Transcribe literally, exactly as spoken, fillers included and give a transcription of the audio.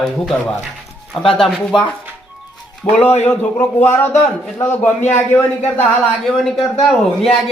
શું કરવા? અબા ચંપુબા બોલો, એવો છોકરો કુંવારો હતો ને એટલે તો ગમની આગેવાની કરતા, હાલ આગેવાની કરતા, વહુની.